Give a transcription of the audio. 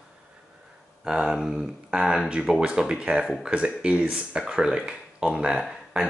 And you've always got to be careful because it is acrylic on there, and